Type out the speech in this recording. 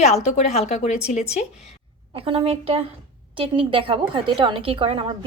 আলতো করে হালকা করে ছিলেছি। এখন আমি একটা টেকনিক দেখাবো, হয়তো এটা অনেকেই করেন। আমার।